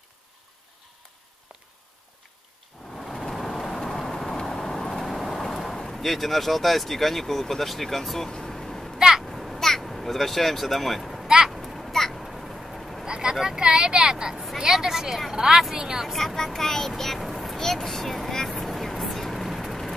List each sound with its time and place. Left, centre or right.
3.1 s vehicle: centre
5.8 s speech: centre
8.3 s a sound: centre
8.9 s a sound: centre
9.6 s speech: centre
11.2 s speech: centre
11.9 s a sound: centre
13.0 s vehicle: centre
13.4 s speech: centre
16.1 s speech: centre
17.2 s a sound: centre
17.6 s speech: centre
18.6 s vehicle: centre